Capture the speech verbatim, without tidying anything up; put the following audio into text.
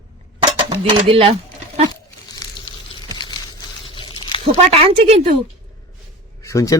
দিয়ে দিলাম। খোপা টানছে কিন্তু। শুনছেন?